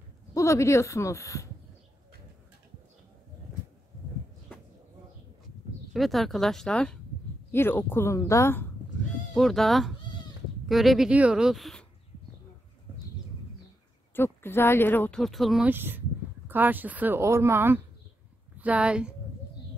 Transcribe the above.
Bulabiliyorsunuz. Evet arkadaşlar, bir okulunda burada görebiliyoruz. Çok güzel yere oturtulmuş. Karşısı orman. Güzel.